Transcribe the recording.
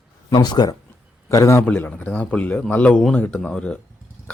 നമസ്കാരം. കരുനാഗപ്പള്ളിയിലാണ്. കരുനാഗപ്പള്ളിയിൽ നല്ല ഊണ് കിട്ടുന്ന ഒരു